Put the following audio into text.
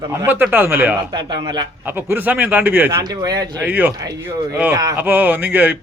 58வது மலையா? 58ஆம் மலை. அப்ப குருசாமியை தாண்டி போயாச்சு. தாண்டி போயாச்சு. ஐயோ. ஐயோ. ஓ, அப்போ நீங்க.